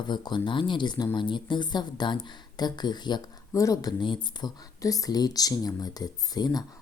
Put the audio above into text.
Виконання різноманітних завдань, таких як виробництво, дослідження, медицина.